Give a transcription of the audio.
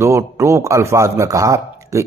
दो टोक अल्फाज में कहा कि।